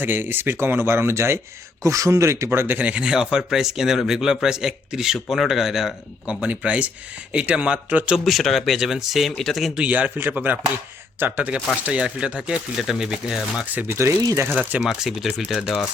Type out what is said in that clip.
থাকে, স্পিড কমানো বাড়ানো যায়। খুব সুন্দর একটি প্রোডাক্ট। দেখেন এখানে offer price, regular price 3115 টাকা, এটা কোম্পানি প্রাইস। এটা মাত্র 2400 টাকা পেয়ে যাবেন। সেম এটাতে কিন্তু এয়ার ফিল্টার পাবেন আপনি, 4টা থেকে 5টা এয়ার ফিল্টার থাকে। ফিল্টারটা মেবি মাস্কের ভিতরে, এই দেখা যাচ্ছে মাস্কের ভিতরে ফিল্টার দেওয়া আছে।